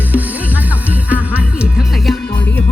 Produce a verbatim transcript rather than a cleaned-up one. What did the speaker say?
ในงานเรามีอาหารดีทั้งไก่ย่างเกาหลี